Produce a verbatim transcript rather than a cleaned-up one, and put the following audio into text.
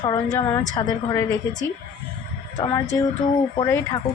সরঞ্জাম আমার ছাদের ঘরে রেখেছি। তো আমার যেহেতু উপরেই ঠাকুর।